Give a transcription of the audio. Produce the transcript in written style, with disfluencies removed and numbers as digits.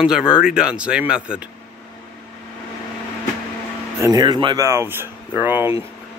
Ones I've already done, same method. And here's my valves. They're all